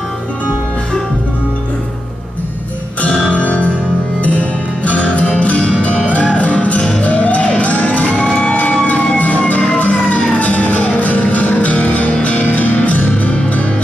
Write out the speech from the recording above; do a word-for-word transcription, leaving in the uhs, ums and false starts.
(no speech)